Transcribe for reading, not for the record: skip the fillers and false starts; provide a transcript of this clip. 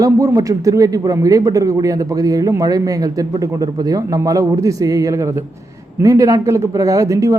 ஆலம்பூர் மற்றும் திருவேட்டிபுரம் இடைப்பட்டு இருக்கக்கூடிய அந்த பகுதிகளிலும் மழை மேகங்கள் தென்பட்டு கொண்டிருப்பதையும் நம்மால் உறுதி செய்ய இயல்கிறது. நீண்ட நாட்களுக்கு பிறகாக திண்டிவனம்